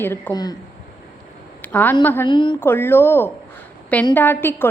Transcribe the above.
இருக்கும். ஆண்மகன் கொல்லோ பெண்டாட்டி.